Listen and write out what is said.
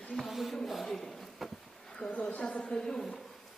经常会用到这种咳嗽，下次可以用。